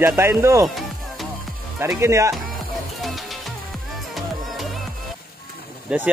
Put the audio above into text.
Jatain tuh. Tarikin ya. Udah siap.